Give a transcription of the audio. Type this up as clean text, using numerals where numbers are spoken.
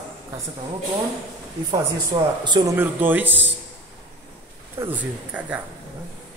O cara sentava no trono e fazia o seu número 2, traduzindo, cagava, né?